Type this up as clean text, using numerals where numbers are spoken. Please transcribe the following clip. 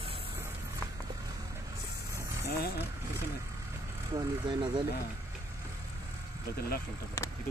Pani jai na jai. Last.